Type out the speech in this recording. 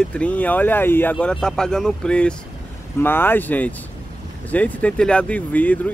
Letrinha, olha aí, agora tá pagando o preço. Mas, gente, tem telhado de vidro.